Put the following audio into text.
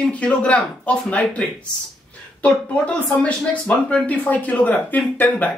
Kilogram of nitrates. तो total summation X 125 kilogram in 10 bag.